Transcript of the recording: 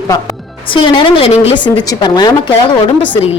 சில நேரங்களை நீங்களே சிந்திச்சு பாருங்க, நமக்கு ஏதாவது உடம்பு சரியில்லை.